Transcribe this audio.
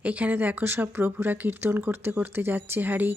এখানে দেখো সব প্রভুরা কীর্তন করতে করতে যাচ্ছে, হরে।